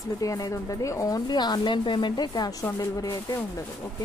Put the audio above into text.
Facility అనేది ఉంటుంది. Only online పేమెంటే, cash on delivery అయితే ఉండదు. ఓకే.